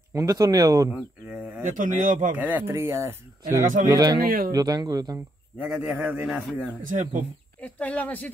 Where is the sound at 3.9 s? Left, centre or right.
Right.